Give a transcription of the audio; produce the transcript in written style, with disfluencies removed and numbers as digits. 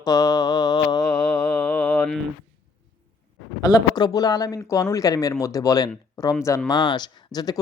আল্লাহ পাক রব্বুল আলামিন কোরআনুল কারীমের মধ্যে বলেন, রমজান মাস যাতে।